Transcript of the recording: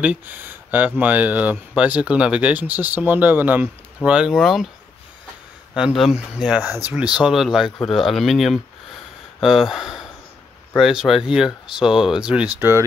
I have my bicycle navigation system on there when I'm riding around, and yeah, it's really solid, like with the aluminium brace right here, so it's really sturdy.